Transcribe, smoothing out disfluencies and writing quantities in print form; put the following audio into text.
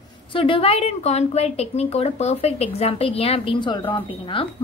So divide and conquer டெக்னிக்கோட perfect example ஏன் அப்படின்னு சொல்கிறோம் அப்படின்னா,